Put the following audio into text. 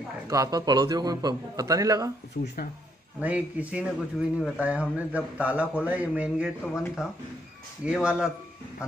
तो आसपास पड़ोसियों को पता नहीं लगा सूचना? नहीं, किसी ने कुछ भी नहीं बताया। हमने जब ताला खोला, ये मेन गेट तो बंद था, ये वाला।